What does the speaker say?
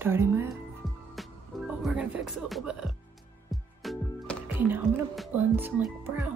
Starting with, oh, we're gonna fix it a little bit. Okay, now I'm gonna blend some like brown.